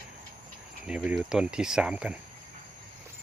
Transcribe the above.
เดี๋ยวไปดูต้นที่3กัน